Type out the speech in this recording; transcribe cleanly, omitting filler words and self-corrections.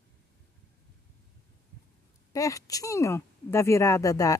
Pertinho da virada da